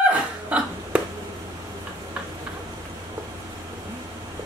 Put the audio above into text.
(no speech)